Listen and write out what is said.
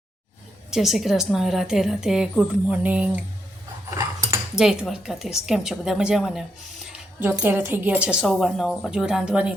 જય Shri Krishna, Radhe Radhe, good morning, જય દ્વારકાધીશ. કેમ છે બધા, મજામાં ને? જો અત્યારે થઈ ગયા છે 9:15, હજુ રાંધવાની.